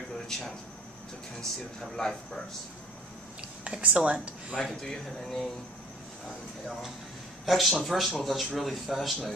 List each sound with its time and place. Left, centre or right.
1.4 s speech: centre
3.9 s speech: right
4.6 s speech: centre
7.4 s speech: centre